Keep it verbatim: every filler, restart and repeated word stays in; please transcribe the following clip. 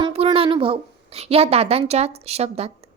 संपूर्ण अनुभव या दादांच्याच शब्दात.